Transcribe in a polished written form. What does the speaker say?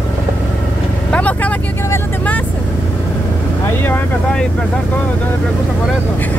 Vamos, Cama, que yo quiero ver los demás. Ahí ya van a empezar a dispersar todo, no se preocupen por eso.